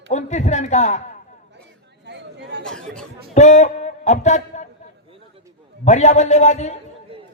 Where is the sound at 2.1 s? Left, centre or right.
Right.